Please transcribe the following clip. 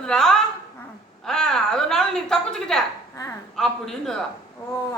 அதனால நீ தப்பிச்சுக்கிட்ட அப்படின்னு. ஓ.